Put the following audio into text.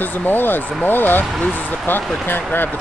Zamola. Zamola loses the puck or can't grab the